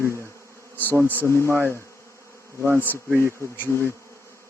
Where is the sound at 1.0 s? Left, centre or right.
Right.